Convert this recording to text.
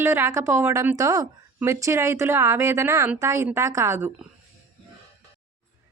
రాకపోవడంతో మిర్చి రైతుల ఆవేదన అంతా ఇంతా కాదు.